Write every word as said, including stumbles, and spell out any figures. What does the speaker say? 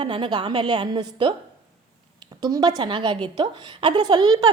ನನಗೆ ಆಮೇಲೆ ಅನ್ನಿಸ್ತು. ತುಂಬ ಚೆನ್ನಾಗಾಗಿತ್ತು. ಆದರೆ ಸ್ವಲ್ಪ.